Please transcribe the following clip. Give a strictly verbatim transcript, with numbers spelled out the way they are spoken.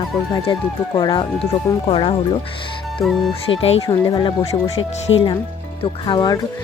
পাঁপড় ভাজা দুটো করা, দুরকম করা হলো। তো সেটাই সন্ধেবেলা বসে বসে খেলাম। তো খাওয়ার।